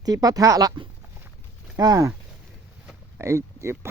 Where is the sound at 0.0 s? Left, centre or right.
Right.